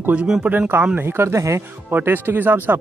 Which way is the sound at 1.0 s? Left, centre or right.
Right.